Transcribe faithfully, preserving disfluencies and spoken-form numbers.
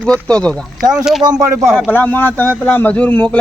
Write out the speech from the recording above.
ગોતતો હતો તાણ. ચાલ, શું કામ પડ્યું પાછું? પેલા મોણા તમે પેલા મજૂર મોકલ્યા.